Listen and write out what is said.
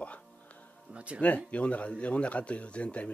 もちろんね、世の中という全体。